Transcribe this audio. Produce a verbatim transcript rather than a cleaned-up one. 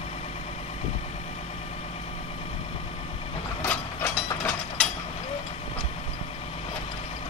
(no speech)